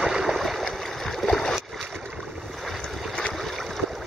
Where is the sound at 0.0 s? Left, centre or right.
Centre.